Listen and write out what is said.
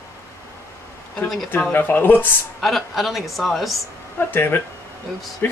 I don't think it followed. Did not follow us. I don't think it saw us. God damn it. Oops. We